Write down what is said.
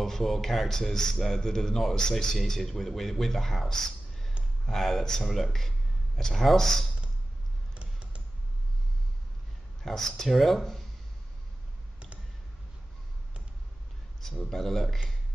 For characters that are not associated with a house. Let's have a look at a house. House Tyrell. Let's have a better look.